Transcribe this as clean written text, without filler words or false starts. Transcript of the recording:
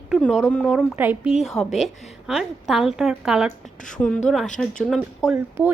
একটু নরম নরম টাইপেরই হবে। আর তালটার কালারটা একটু সুন্দর আসার জন্য আমি অল্প